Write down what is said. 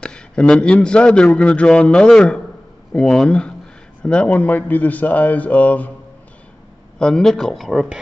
And then inside there, we're going to draw another one, and that one might be the size of a nickel or a